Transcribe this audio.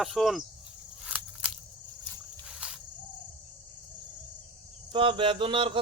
শোন, তো বেদনার।